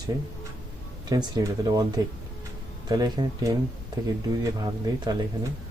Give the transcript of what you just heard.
10 centimetre, তাহলে অর্ধেক। তাহলে এখানে 10 থেকে 2 দিয়ে ভাগ দিই, তাহলে এখানে।